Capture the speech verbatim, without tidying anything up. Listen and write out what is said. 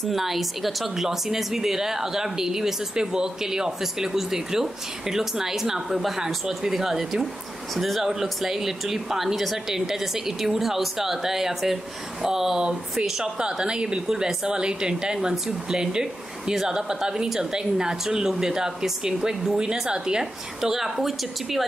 Nice, एक अच्छा glossiness भी दे रहा है। अगर आप डेली बेसिस पे वर्क के लिए, ऑफिस के लिए कुछ देख रहे हो, it looks nice. मैं आपको एक बार हैंड स्वॉच भी दिखा देती हूँ। So this how it looks like. Literally पानी जैसा टिंट है, जैसे इट्यूड हाउस का आता है या फिर फेस शॉप का आता है ना, ये बिल्कुल वैसा वाला ही टिंट है। And once you blend it, ये ज़्यादा पता भी नहीं चलता, एक नेचुरल लुक देता है आपकी स्किन को, एक डूईनेस आती है। तो अगर आपको कोई चिपचिपी वाली